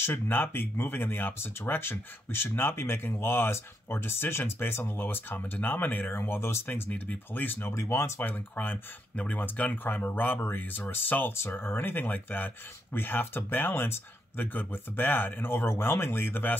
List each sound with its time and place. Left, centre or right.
0.0 s speech: left
7.7 s speech: left
8.2 s speech: left